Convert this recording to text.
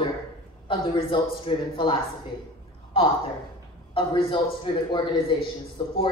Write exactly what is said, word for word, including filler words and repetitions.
Of the Results Driven Philosophy, author of Results Driven Organizations, the Four